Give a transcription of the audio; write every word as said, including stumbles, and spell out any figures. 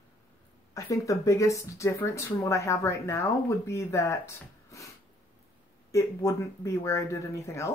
I think the biggest difference from what I have right now would be that it wouldn't be where I did anything else.